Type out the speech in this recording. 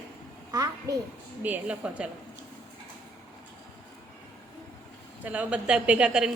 હા, બે. બે લખો. ચલો ચલો, હવે બધા ભેગા કરીને.